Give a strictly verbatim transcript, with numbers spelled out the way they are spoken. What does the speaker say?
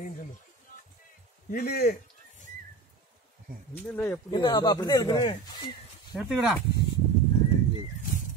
இழு. இல்லைன்னா எப்படி? அப்ப அப்படிதான் இழுக்கணும். எடுத்துக்கடா.